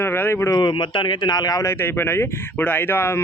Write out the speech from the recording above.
కదా, ఇప్పుడు మొత్తానికి అయితే 4 ఆవులు అయితే అయిపోయినాయి. ఇప్పుడు ఐదో.